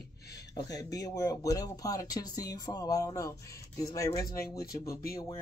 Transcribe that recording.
Okay, be aware of whatever part of Tennessee you from. I don't know. This may resonate with you, but be aware.